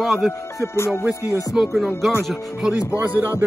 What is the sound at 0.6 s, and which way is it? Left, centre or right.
Music, left.